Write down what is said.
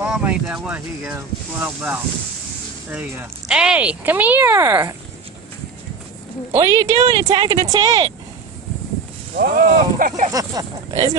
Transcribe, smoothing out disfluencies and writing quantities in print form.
Arm ain't that way. Here you go. We'll help out. There you go. Hey, come here. What are you doing attacking the tent? Oh. It's